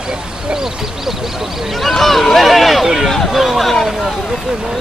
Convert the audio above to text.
No, no, pero no fue, no.